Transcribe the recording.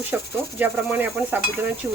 शकतो. ज्याप्रमाणे आपण साबुदाणा.